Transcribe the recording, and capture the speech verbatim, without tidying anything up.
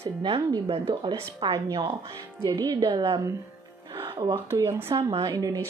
Sedang dibantu oleh Spanyol. Jadi dalam waktu yang sama Indonesia